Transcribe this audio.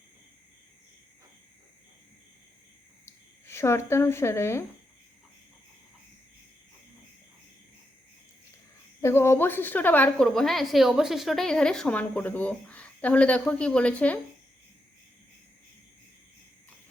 শর্তানুসারে দেখো অবশিষ্টটা বার করব, হ্যাঁ, সেই অবশিষ্টটা এধারে সমান করে দেবো। তাহলে দেখো কি বলেছে।